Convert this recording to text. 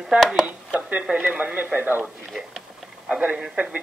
हिंसा भी सबसे पहले मन में पैदा होती है। अगर हिंसक।